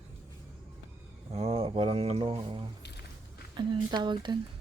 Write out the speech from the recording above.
Ah, parang ano. Ano ang tawag dun?